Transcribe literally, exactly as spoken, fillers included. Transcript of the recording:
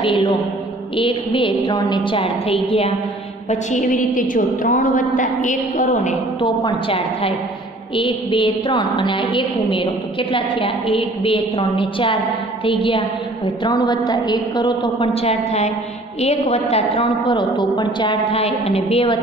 બે લો, એક, બે, ત્રણ ને ચાર થઈ ગયા. પછી એવી રીતે જો ત્રણ વત્તા એક કરો ને તો પણ ચાર થાય. એક, બે, ત્રણ અને આ એક ઉમેરો તો કેટલા થયા? એક, બે, ત્રણ ને ચાર થઈ ગયા. હવે ત્રણ વત્તા એક કરો તો પણ ચાર થાય, એક વત્તા ત્રણ કરો તો પણ ચાર થાય અને બે વત્તા.